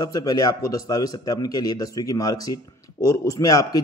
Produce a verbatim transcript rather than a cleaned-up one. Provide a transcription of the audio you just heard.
सबसे पहले आपको दस्तावेज सत्यापन के लिए दसवीं की मार्कशीट और उसमें आपकी।